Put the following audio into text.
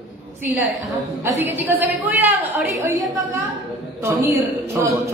Sí, ajá. Así que chicos, se me cuidan. Hoy día toca Tonir. Chongo.